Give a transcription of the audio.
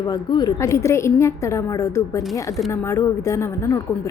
ಇರುತ್ತೆ. ಹಾಗಿದ್ರೆ ಇನ್ಯಾಕೆ ತಡ ಮಾಡೋದು, ಬನ್ನಿ ಅದನ್ನು ಮಾಡುವ ವಿಧಾನವನ್ನು ನೋಡ್ಕೊಂಡು.